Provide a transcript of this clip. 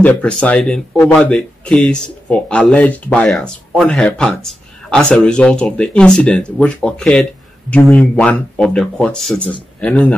The presiding over the case for alleged bias on her part as a result of the incident which occurred during one of the court sittings. Ɛno na.